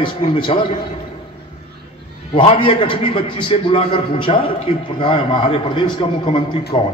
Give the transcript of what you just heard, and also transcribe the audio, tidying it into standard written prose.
School में चला गया। वहां भी एक 8वीं बच्ची से बुलाकर पूछा कि हमारे प्रदेश का मुख्यमंत्री कौन?